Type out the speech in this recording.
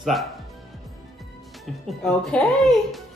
Stop. Okay.